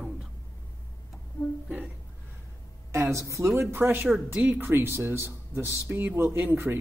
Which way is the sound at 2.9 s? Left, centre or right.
Right.